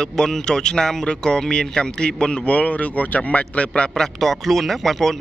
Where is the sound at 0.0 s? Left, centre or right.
Centre.